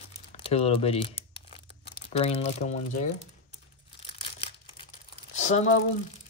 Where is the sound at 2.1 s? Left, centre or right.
Centre.